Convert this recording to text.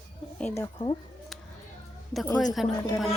এই দেখো দেখো এখানে খুব ভালো।